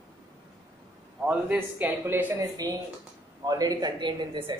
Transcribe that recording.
All this calculation is being already contained in this.